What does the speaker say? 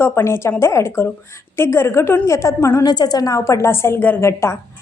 तो आपण याच्यामध्ये ॲड करू. ते गरगटून घेतात म्हणूनच याचं नाव पडलं असेल गरगट्टा.